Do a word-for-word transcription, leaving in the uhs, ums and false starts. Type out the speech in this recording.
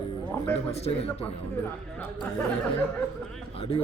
എന്റെ first time acting, അതുകൊണ്ട് അടി.